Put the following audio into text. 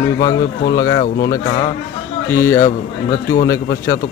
विभाग में फ़ोन लगाया, उन्होंने कहा कि अब मृत्यु होने के पश्चात तो।